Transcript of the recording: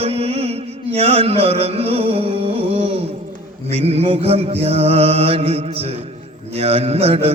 ഞാൻ മറന്നു, നിൻമുഖം ധ്യാനിച്ച് ഞാൻ നടന്നു.